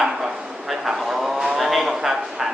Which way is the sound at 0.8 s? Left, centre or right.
Centre.